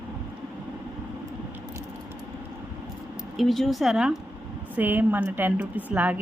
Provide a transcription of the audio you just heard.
ఇవి చూసారా, సేమ్ మన 10 రూపీస్ లాగే.